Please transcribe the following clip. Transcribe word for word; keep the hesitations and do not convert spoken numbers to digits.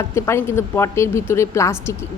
রাখতে পারেন, কিন্তু পটের ভিতরে প্লাস্টিক।